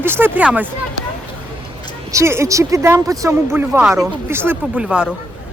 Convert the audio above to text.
Пішли прямо. Чи підемо по цьому бульвару? Пішли по бульвару.